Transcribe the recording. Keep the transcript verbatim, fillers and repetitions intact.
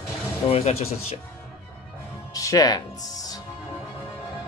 Or is that just a ch- chance?